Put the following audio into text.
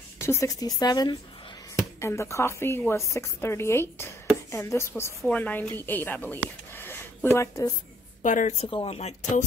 $2.67, and the coffee was $6.38, and this was $4.98, I believe. We like this butter to go on like toast.